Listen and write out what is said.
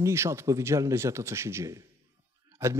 Mniejszą odpowiedzialność za to, co się dzieje.